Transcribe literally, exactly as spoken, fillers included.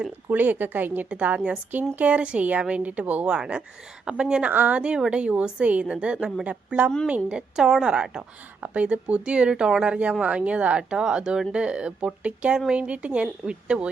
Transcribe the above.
കുളിയൊക്കെ കഴിഞ്ഞിട്ട് ദാ ഞാൻ സ്കിൻ കെയർ ചെയ്യാൻ വേണ്ടിയിട്ട് പോവുകയാണ്. അപ്പം ഞാൻ ആദ്യം ഇവിടെ യൂസ് ചെയ്യുന്നത് നമ്മുടെ പ്ലമ്മിന്റെ ടോണറാട്ടോ. അപ്പോൾ ഇത് പുതിയൊരു ടോണർ ഞാൻ വാങ്ങിയതാട്ടോ. അതുകൊണ്ട് പൊട്ടിക്കാൻ വേണ്ടിയിട്ട് ഞാൻ വിട്ടുപോയി.